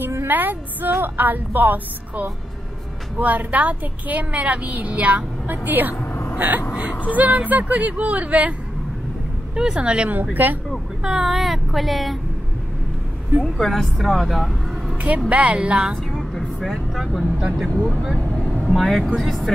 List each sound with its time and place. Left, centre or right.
0.3 s a woman's voice: right
9.6 s a woman's voice: centre
10.3 s a woman's voice: right
11.1 s speech: centre
13.6 s a woman's voice: centre
15.0 s a woman's voice: right
16.2 s vehicle: centre
17.8 s speech: centre